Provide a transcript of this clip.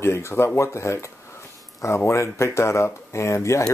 gigs. I thought, what the heck? I went ahead and picked that up, and yeah, here.